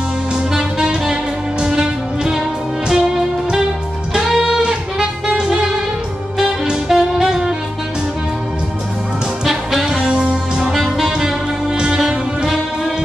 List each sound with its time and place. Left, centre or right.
0.5 s music: centre
9.4 s music: centre
10.6 s music: centre